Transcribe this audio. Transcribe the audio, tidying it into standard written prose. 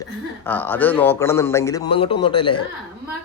ആ, അത് നോക്കണമെന്നുണ്ടെങ്കിൽ ഉമ്മ ഇങ്ങോട്ട് വന്നോട്ടെ അല്ലേ? ഉമ്മ.